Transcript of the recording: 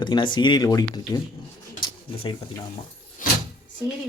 பார்த்தீங்கன்னா சீரியல் ஓடிட்டு இருக்கு. இந்த சைடு பார்த்தீங்கன்னா ஆமாம். சீரியல்.